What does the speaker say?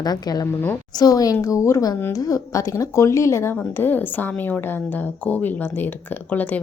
தான் கிளம்பணும். ஸோ எங்கள் ஊர் வந்து பார்த்திங்கன்னா கொல்லியில் தான் வந்து சாமியோட அந்த கோவில் வந்து இருக்குது, குலதெய்வ.